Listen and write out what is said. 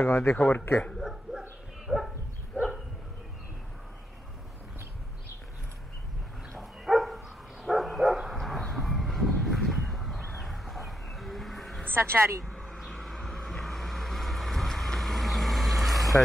Como dijo por qué. Sachari.